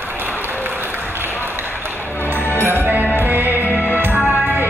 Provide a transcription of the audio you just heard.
เมื่อแฟนเพลงให้